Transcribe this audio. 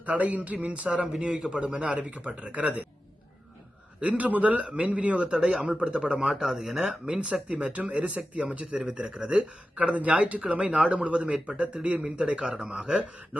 தடையின்றி மின்சாரம் விநியோகிக்கப்படும் என அறிவிக்கப்பட்டிருக்கிறது. இன்று முதல் மின் விநியோக தடை அமல்படுத்தப்பட மாட்டாது என மின்சக்தி மற்றும் எரிசக்தி அமைச்சு தெரிவித்திருக்கிறது. கடந்த ஞாயிற்றுக்கிழமை நாடு முழுவதும் ஏற்பட்ட திடீர் மின்தடை காரணமாக.